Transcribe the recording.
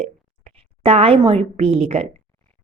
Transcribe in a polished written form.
തായ്മൊഴിപ്പീലികൾ.